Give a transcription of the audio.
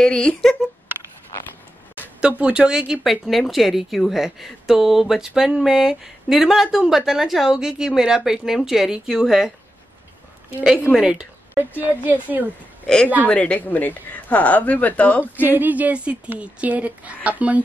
Cherry. तो पूछोगे कि pet name cherry क्यों है? तो बचपन में निर्मला तुम बताना चाहोगे कि मेरा pet name cherry क्यों है? एक मिनट, चेरी जैसी होती। एक मिनट, एक मिनट। हाँ अभी बताओ। चेरी जैसी थी, चेरी अपन।